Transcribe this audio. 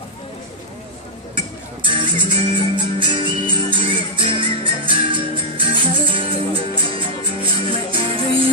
(no speech)